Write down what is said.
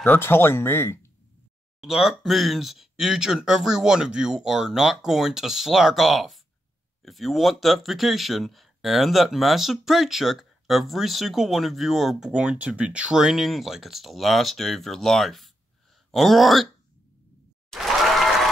You're telling me. That means each and every one of you are not going to slack off. If you want that vacation and that massive paycheck, every single one of you are going to be training like it's the last day of your life. All right?